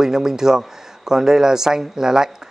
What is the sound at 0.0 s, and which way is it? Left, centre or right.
Speech, centre.